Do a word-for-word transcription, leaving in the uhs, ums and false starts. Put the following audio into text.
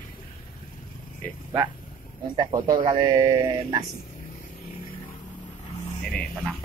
Oke, Mbak, teh botol kali nasi. Ini penampakan.